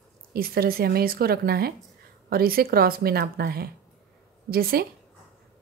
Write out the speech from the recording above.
इस तरह से हमें इसको रखना है और इसे क्रॉस में नापना है। जैसे।